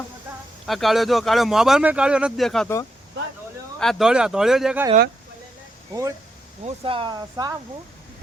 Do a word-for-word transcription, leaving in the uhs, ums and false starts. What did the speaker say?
આ કાળિયો જો, કાળિયો મોબાઈલમાં કાળિયો નથી દેખાતો. આ ધોળ્યો, આ ધોળ્યો દેખાય. હે, હું હું સા સામ હું.